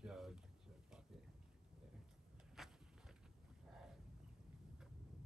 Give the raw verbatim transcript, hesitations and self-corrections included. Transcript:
Jug, jug bucket there.